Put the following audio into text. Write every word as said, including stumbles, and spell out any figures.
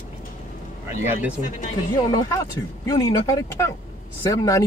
All right, you got this one? Because you don't know how to. You don't even know how to count. seven ninety.